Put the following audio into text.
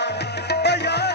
(no speech)